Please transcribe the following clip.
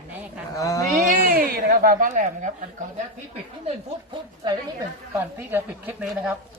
นี่นะครับฟาร์มบ้านแหลมนะครับอันขออนุญาตที่ปิดนิดหนึ่งพูดอะไรนิดหนึ่งก่อนที่จะปิดคลิปนี้นะครับ